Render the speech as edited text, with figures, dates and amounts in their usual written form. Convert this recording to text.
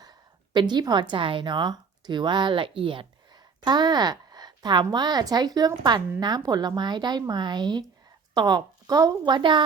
เป็นที่พอใจเนาะถือว่าละเอียด ถ้าถามว่าใช้เครื่องปั่นน้ำผลไม้ได้ไหม ตอบก็ว่าได้